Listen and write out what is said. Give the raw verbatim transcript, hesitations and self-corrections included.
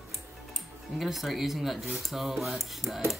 I'm gonna start using that joke so much that